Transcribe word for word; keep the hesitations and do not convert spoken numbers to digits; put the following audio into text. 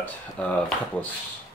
Uh, a couple of